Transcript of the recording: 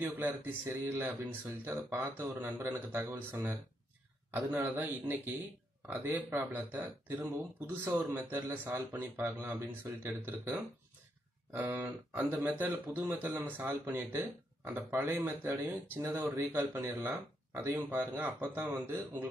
Video clarity சரியில்லை அப்படின்னு சொல்லிட்டு அதை பார்த்த ஒரு நண்பர் எனக்கு தகவல் சொன்னார். அதனால தான் இன்னைக்கு அதே ப்ராப்ளத்தை திரும்பவும் புதுசாக ஒரு மெத்தடில் சால்வ் பண்ணி பார்க்கலாம் அப்படின்னு சொல்லிட்டு எடுத்திருக்கேன். அந்த மெத்தடில் புது மெத்தடில் நம்ம சால்வ் பண்ணிவிட்டு அந்த பழைய மெத்தடையும் சின்னதாக ஒரு ரீகால் பண்ணிடலாம். அதையும் பாருங்கள். அப்போ தான் வந்து உங்களுக்கு.